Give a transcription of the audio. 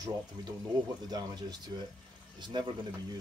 Dropped and we don't know what the damage is to it. It's never going to be used.